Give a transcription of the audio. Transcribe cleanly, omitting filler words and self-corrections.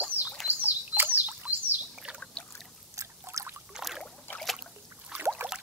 (no speech)